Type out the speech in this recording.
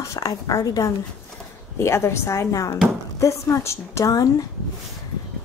I've already done the other side. Now I'm this much done.